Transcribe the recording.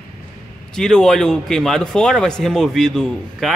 Tira o óleo queimado fora, vai ser removido.